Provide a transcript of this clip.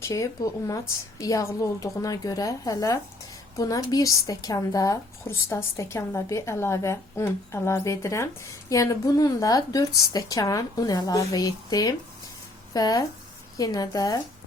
Ki, bu umaç yağlı olduğuna görə hələ buna bir stəkanda, xrustal stəkanla bir əlavə un əlavə edirəm. Yəni bununla 4 stəkan un əlavə etdim və yenə də.